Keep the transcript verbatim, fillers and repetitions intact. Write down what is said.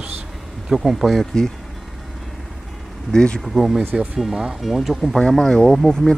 Que eu acompanho aqui desde que eu comecei a filmar, onde eu acompanho a maior movimentação.